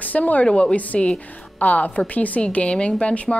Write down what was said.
Similar to what we see for PC gaming benchmarks.